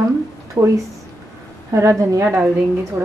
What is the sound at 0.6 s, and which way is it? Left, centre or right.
Speech, right.